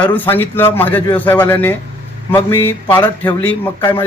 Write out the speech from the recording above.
बाहेरून सांगितलं माझ्याच व्यवसायवाल्याने, मग मी पाळत ठेवली. मग काय माझ्या.